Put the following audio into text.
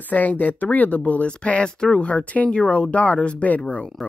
Saying that 3 of the bullets passed through her 10-year-old daughter's bedroom.